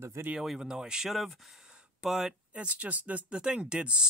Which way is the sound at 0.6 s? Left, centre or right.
Centre.